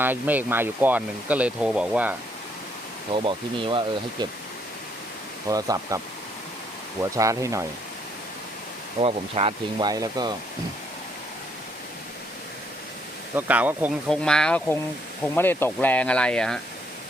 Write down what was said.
เมฆมาอยู่ก้อนหนึ่งก็เลยโทรบอกว่า โทรบอกที่นี่ว่าเออให้เก็บ โทรศัพท์กับ หัวชาร์จให้หน่อย เพราะว่าผมชาร์จทิ้งไว้แล้วก็กล่าวว่าคงมาก็คงไม่ได้ตกแรงอะไรอะฮะ